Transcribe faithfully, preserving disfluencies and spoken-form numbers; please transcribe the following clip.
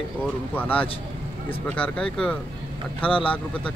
और उनको अनाज, इस प्रकार का एक अट्ठारह लाख रुपए तक।